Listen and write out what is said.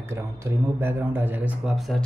Background, तो remove background आ जाएगा, इसको आप सर्च।